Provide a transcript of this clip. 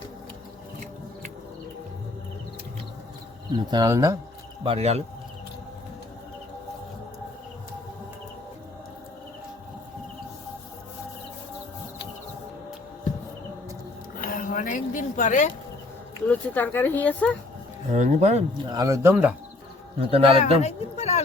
নতুন আলু না, বাড়ির আলু। অনেকদিন পরে লুচি তরকারি হয়েছে। হ্যাঁ, আলুর দমটা নতুন আলুর দম। অনেকদিন পরে।